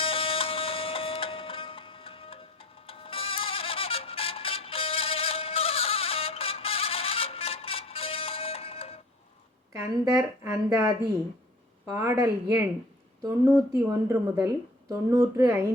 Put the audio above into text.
கந்தர் அந்தாதி பாடல் எண் 91 முதல் 95.